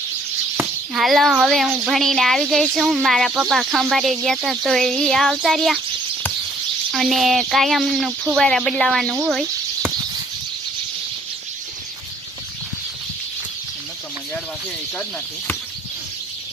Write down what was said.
હાલો, હવે હું ભણીને આવી ગઈ છું. મારા પપ્પા ખંભારે ગયા હતા તો એ આવતા રહ્યા અને કાયમનું ફુવારા બદલાવાનું હોય. નકામા ઝાડવા છે એ કાઢી નાખી.